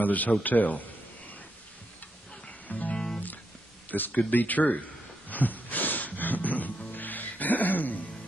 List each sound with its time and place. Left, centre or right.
0.0 s speech: left
2.7 s music: left
3.9 s speech: left
5.3 s a sound: left
6.9 s music: left